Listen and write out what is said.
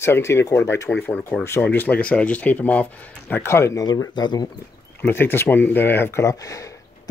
17 1/4 by 24 1/4. So I'm just, like I said, I just tape them off and I cut it. Now I'm going to take this one that I have cut off.